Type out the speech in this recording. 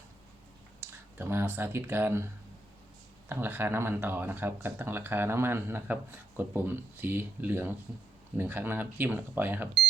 จะมาสาธิตการ ตั้งราคาน้ำมันต่อนะครับ การตั้งราคาน้ำมันนะครับ กดปุ่มสีเหลือง หนึ่งครั้งนะครับจิ้มแล้วก็ปล่อยนะครับ